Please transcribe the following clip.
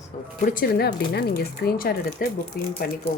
So பிடிச்சிருந்து அப்படின்னா நீங்கள் ஸ்க்ரீன்ஷாட் எடுத்து புக்கிங் பண்ணிக்கோங்க.